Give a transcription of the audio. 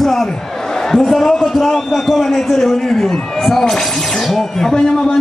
Turabe duza amaboko, turabavuga ko banezerewe n'ibi birori. Sawa. Okay. Abanyamabanda.